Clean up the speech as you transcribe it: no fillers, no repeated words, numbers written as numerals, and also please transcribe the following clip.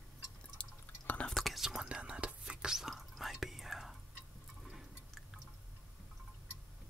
Gonna have to get someone down there to fix that, maybe, uh.